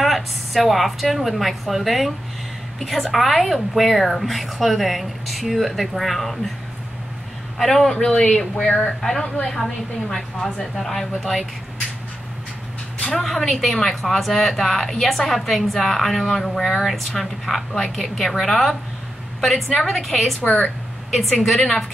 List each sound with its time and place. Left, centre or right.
0.0 s a woman's voice: centre
7.5 s a woman's voice: centre
7.9 s a man's voice: centre
8.7 s a woman's voice: centre
13.3 s a woman's voice: centre
20.4 s speech: left
21.1 s a woman's voice: centre